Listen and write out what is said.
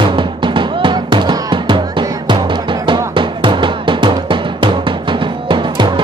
(no speech)